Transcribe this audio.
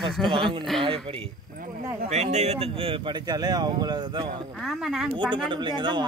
வாங்கணும். நியாயப்படி பெண் தெய்வத்துக்கு படைச்சாலே அவங்கள தான் வாங்கணும். ஆமா, நாங்க வீட்டு பிள்ளைங்க தான்.